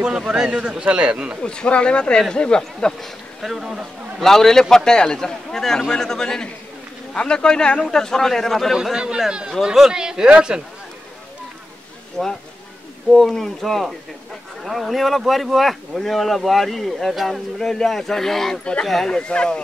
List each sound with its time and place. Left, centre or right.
0.3 s a man's voice: right
1.4 s speech: left
3.0 s speech: centre
4.2 s a man's voice: centre
8.9 s a man's voice: right
12.2 s a man's voice: centre
18.6 s speech: left